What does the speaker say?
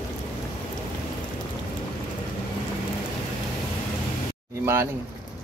Ni Manning.